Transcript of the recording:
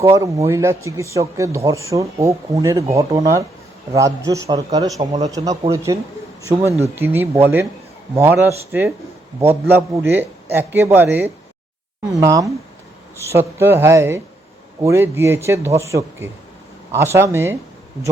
কর মহিলা চিকিৎসককে ধর্ষণ ও খুনের ঘটনার রাজ্য সরকারের সমালোচনা করেছেন শুভেন্দু। তিনি বলেন, মহারাষ্ট্রের বদলাপুরে একেবারে নাম সত্য হ্যায় করে দিয়েছে ধর্ষককে। আসামে।